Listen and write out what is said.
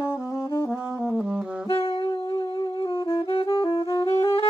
(no speech)